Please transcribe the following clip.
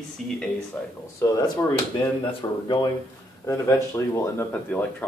TCA cycle. So that's where we've been, that's where we're going, and then eventually we'll end up at the electron.